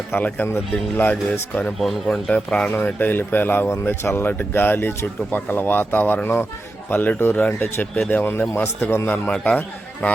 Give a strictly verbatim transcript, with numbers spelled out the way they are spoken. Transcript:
తల కింద దిండులాగా వేసుకొని పనుకుంటే ప్రాణం ఎటో వెళ్ళిపోయేలాగా ఉంది. చల్లటి గాలి, చుట్టుపక్కల వాతావరణం, పల్లెటూరు అంటే చెప్పేదేముంది, మస్తుగా ఉందన్నమాట.